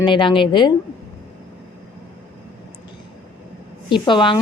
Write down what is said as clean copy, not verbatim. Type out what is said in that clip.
தாங்க இது. இப்போ வாங்க.